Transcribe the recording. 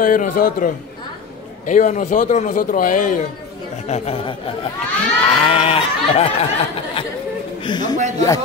Ellos nosotros. Ellos a nosotros, nosotros a ellos.